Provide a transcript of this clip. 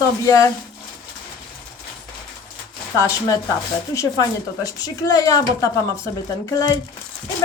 Sobie taśmę tapę. Tu się fajnie to też przykleja, bo tapa ma w sobie ten klej. I